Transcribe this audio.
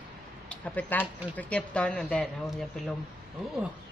เอาไปตัดมันไปเก็บตอนนั้นแดดเอาอย่าเป็นลม โอ้